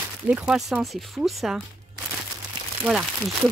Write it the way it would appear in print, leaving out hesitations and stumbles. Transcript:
Les croissants, c'est fou ça. Voilà, jusque.